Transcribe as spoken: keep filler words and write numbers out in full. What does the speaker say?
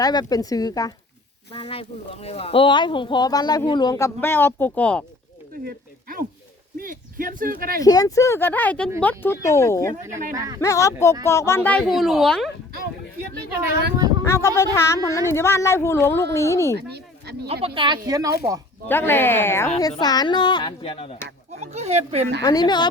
ได้แบบเป็นซื้อกะ บ้านไร่ผู้หลวงเลยวะ โอ้ยของพอบ้านไร่ภูหลวงกับแม่ออฟกกอก คือเห็ดเอ้านี่เขียนชื่อก็ได้ เขียนชื่อก็ได้จนบดทุโต เขียนไว้ยังไงนะ แม่ออฟกกอกบ้านไร่ภูหลวง เอ้ามันเขียนได้ยังไงวะ เอาก็ไปถามผมแล้วนี่ที่บ้านไร่ภูหลวงลูกนี้นี่ เอาปากกาเขียนเอาบ่ จักแล้วเฮ็ดสารเนาะ เขียนเอาเด้อ ว่ามันคือเห็ดเป็น อันนี้แม่ออฟ